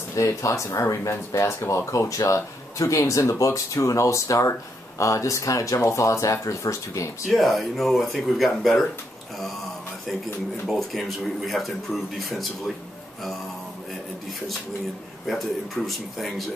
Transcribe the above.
Dave Tokson, Army men's basketball coach. Two games in the books, 2-0 start. Just kind of general thoughts after the first two games. Yeah, you know, I think we've gotten better. I think in both games we have to improve defensively and defensively, and we have to improve some things.